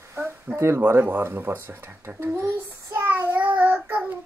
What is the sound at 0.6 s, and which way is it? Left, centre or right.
Speech, right.